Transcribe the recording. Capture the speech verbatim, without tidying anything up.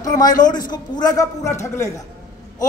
My Lord इसको पूरा का पूरा ठग लेगा।